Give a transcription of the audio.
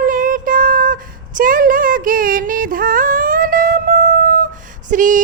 చెలగే నిధానము. Shri.